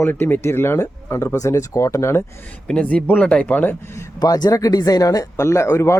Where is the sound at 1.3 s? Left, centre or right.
Left.